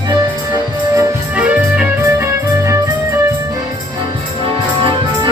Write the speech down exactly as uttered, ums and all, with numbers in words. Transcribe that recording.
(no speech)